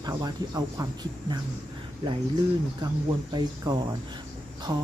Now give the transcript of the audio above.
ภาวะที่เอาความคิดนำไหลลื่นกังวลไปก่อน พอ